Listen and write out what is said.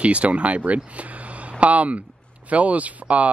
Keystone Hybrid. Phil was